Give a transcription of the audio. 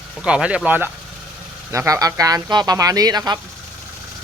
ประกอบให้เรียบร้อยแล้ว นะครับ อาการก็ประมาณนี้นะครับ